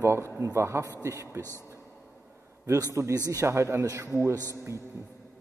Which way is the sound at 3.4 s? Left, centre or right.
Right.